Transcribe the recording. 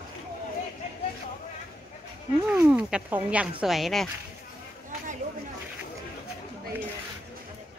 กระทงอย่างสวยเลย